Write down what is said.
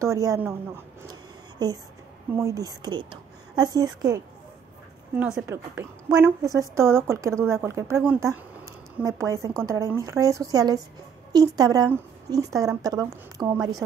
No, no, es muy discreto. Así es que no se preocupen. Bueno, eso es todo. Cualquier duda, cualquier pregunta, me puedes encontrar en mis redes sociales, Instagram, como Marisol.